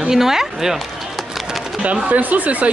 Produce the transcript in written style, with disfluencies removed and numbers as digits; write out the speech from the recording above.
E não é? Aí, ó. Tá, pensou você sair